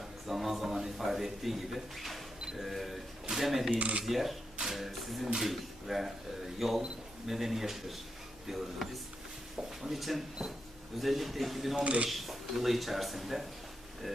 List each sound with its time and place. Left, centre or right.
0.3 s a sound: centre
3.2 s speech: centre
3.8 s speech: right
4.0 s speech: centre
4.7 s a sound: centre
5.4 s speech: centre
11.8 s speech: right
12.0 s speech: centre